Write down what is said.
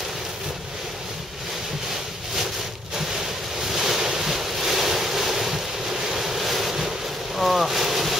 Oh.